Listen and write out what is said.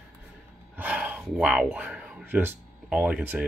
Wow. Just all I can say